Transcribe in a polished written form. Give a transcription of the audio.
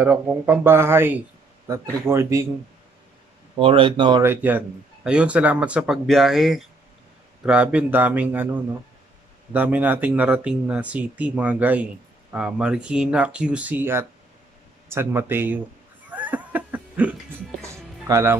Pero kung pambahay at recording, alright na alright yan. Ayun, salamat sa pagbiyahe. Grabe, ang daming ano, no? Dami nating narating na city, mga guy. Marikina, QC at San Mateo. Kala